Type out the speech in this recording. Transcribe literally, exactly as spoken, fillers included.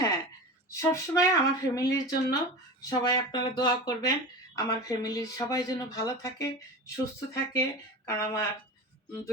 হ্যাঁ, সবসময় আমার ফ্যামিলির জন্য সবাই আপনারা দোয়া করবেন, আমার ফ্যামিলির সবাই যেন ভালো থাকে, সুস্থ থাকে। কারণ আমার।